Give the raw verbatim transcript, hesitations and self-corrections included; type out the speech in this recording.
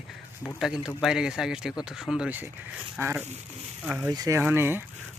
ভুট্টা কিন্তু বাইরে গেছে আগের থেকে, কত সুন্দর হয়েছে। আর হয়েছে এখানে।